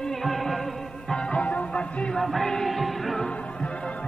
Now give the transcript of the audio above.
この街はブレイブルー。